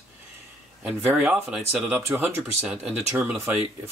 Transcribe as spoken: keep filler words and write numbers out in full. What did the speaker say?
And very often I'd set it up to a hundred percent and determine if I, if